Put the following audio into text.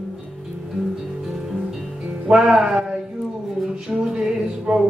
Why you choose this road?